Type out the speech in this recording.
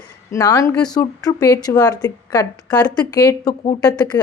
4 சுற்று பேச்சுவார்த்தை கருத்து கேட்பு கூட்டத்துக்கு.